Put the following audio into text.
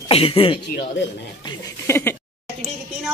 चीरा दे देना। PhD कीती ना।